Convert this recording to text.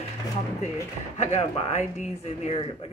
I'm dead. I got my IDs in there. I